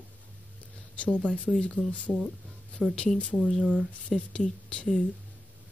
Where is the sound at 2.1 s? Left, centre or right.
Centre.